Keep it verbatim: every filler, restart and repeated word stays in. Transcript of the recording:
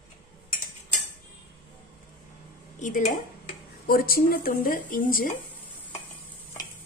இதில் ஒரு சின்ன துண்டு இஞ்சி.